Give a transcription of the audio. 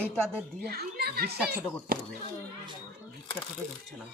এইটাতে দিয়ে গিটটা ছোট করতে হবে, গিটটা ছোট হচ্ছে না।